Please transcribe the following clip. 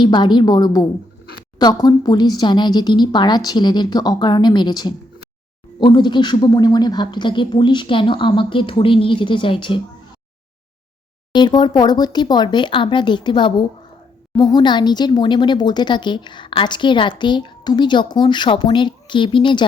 এই বাড়ির বড় বউ। তখন পুলিশ জানায় যে তিনি পাড়ার ছেলেদেরকে অকারণে মেরেছেন। অন্যদিকে শুভ মনে মনে ভাবতে থাকে, পুলিশ কেন আমাকে ধরে নিয়ে যেতে চাইছে। এরপর পরবর্তী পর্বে আমরা দেখতে পাবো মোহনা নিজের মনে মনে বলতে থাকে, আজকে রাতে তুমি যখন স্বপনের কেবিনে।